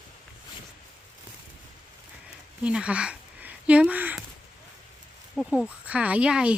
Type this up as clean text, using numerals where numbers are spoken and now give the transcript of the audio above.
นี่นะคะ เยอะมาก โอ้โห ขาใหญ่